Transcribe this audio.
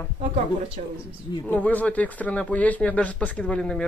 А как врача вызвать? Ну, вызвать экстренное, есть, мне даже поскидывали номера.